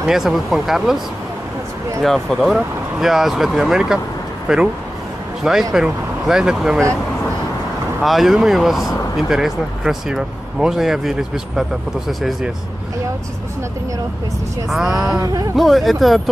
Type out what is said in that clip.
Меня зовут Хуан Карлос, я фотограф, я из Латинской Америки, Перу. Знаешь Перу? Знаешь Латинскую Америку? А я думаю, у вас интересно, красиво. Можно я сделать бесплатно фотосессия здесь? А я очень спешу на тренировку, если честно. А, ну, это.